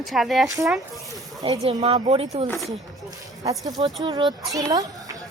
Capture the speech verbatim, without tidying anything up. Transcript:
ছাদে আসলাম, এই যে মা বড়ি তুলছে। আজকে প্রচুর রোদ ছিল।